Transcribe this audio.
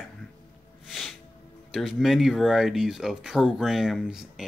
There's many varieties of programs.